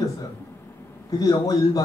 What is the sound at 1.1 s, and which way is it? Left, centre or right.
Speech, left.